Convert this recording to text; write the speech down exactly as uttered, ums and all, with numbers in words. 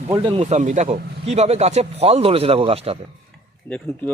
Golden mosambi, দেখো কিভাবে গাছে ফল ধরেছে, দেখো গাছটাতে। দেখুন।